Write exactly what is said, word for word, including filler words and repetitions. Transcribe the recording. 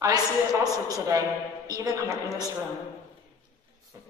I see it also today, even here in this room.